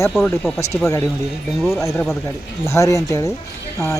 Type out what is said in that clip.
Miyapur depot first depot ಗಾಡಿ ನೋಡಿ ಇದು. ಬೆಂಗಳೂರು ಹೈದರಾಬಾದ್ ಗಾಡಿ, ಲಹರಿ ಅಂತೇಳಿ.